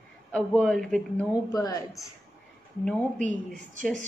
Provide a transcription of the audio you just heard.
A world with no birds, no bees, just